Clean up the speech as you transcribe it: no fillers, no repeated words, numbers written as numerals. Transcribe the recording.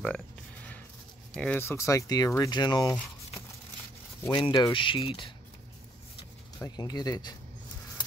But here, this looks like the original window sheet. If I can get it.